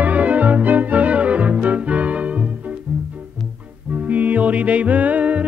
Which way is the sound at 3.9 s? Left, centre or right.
Right.